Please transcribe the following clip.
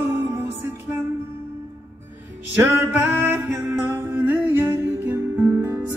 Homo sitt land. Sjøl bær jeg navnet Jørgen.